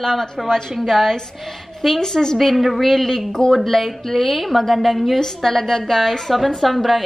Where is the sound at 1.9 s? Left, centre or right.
Centre.